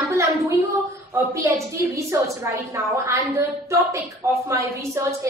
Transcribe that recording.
I'm doing a PhD research right now, and the topic of my research